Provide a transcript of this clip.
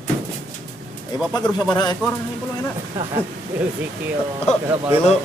Bapak gaduh sabaraha ekor hayam pelung enak? Tilu sikil. Tilu.